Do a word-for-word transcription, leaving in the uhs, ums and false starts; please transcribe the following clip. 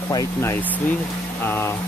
quite nicely. Uh,